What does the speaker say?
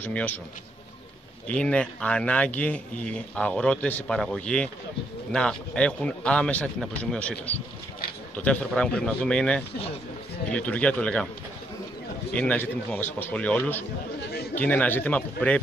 Αποζημιώσεων. Είναι ανάγκη οι αγρότες, οι παραγωγοί να έχουν άμεσα την αποζημίωσή τους. Το δεύτερο πράγμα που πρέπει να δούμε είναι η λειτουργία του ΕΛΓΑ. Είναι ένα ζήτημα που μας απασχολεί όλους και είναι ένα ζήτημα που πρέπει.